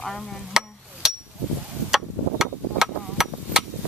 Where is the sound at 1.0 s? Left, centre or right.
Centre.